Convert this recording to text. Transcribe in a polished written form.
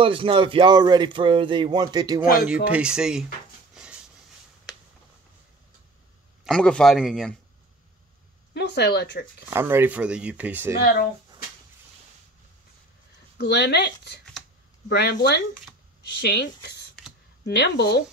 Let us know if y'all are ready for the 151 UPC. I'm gonna go fighting again. I'm gonna say electric. I'm ready for the UPC. Metal. Glimmet, Bramblin, Shinx, Nimble.